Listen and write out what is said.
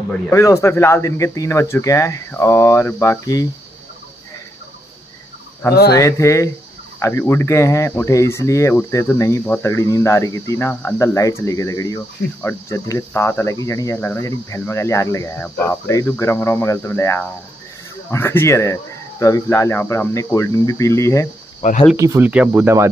बढ़िया। अभी दोस्तों फिलहाल दिन के 3 बज चुके हैं और बाकी हम सोए थे, अभी उठ गए हैं। उठे इसलिए, उठते तो नहीं, बहुत तगड़ी नींद आ रही थी ना, अंदर लाइट चली गई तगड़ी हो और जब तात लगी जानी यार लग रहा जानी भैल में गाली आग लगाया, बाप रे तो गर्म हो रहा मगल तो यार और कुछ ही है। तो अभी फिलहाल यहाँ पर हमने कोल्ड ड्रिंक भी पी ली है और हल्की फुल्की अब बूंदाबांदी।